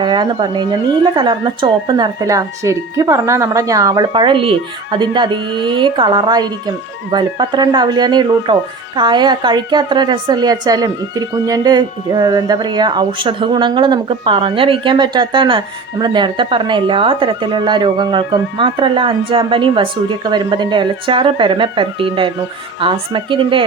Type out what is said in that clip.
എന്ന് പറഞ്ഞു കഴിഞ്ഞാൽ നീല കലർന്ന ചോപ്പ് നിറത്തിലാണ്. ശരിക്കും പറഞ്ഞാൽ നമ്മുടെ ഞാവൾപ്പഴല്ലേ, അതിന്റെ അതേ കളറായിരിക്കും. വലിപ്പം അത്ര ഉണ്ടാവില്ല എന്നേ ഉള്ളൂ കേട്ടോ. കായ കഴിക്കാൻ അത്ര രസമില്ല വെച്ചാലും ഇത്തിരി കുഞ്ഞന്റെ എന്താ പറയുക ഔഷധ ഗുണങ്ങൾ നമുക്ക് പറഞ്ഞറിയിക്കാൻ പറ്റാത്തതാണ്. നമ്മൾ നേരത്തെ പറഞ്ഞ എല്ലാ തരത്തിലുള്ള രോഗങ്ങൾക്കും മാത്രമല്ല അഞ്ചാം പനിയും വസൂരിയൊക്കെ വരുമ്പോൾ ഇതിന്റെ ഇലച്ചാറ് പെരമെ പുരട്ടിയിട്ടുണ്ടായിരുന്നു. ആസ്മയ്ക്ക് ഇതിന്റെ